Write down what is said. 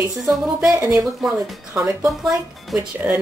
Faces a little bit, and they look more like comic book-like, which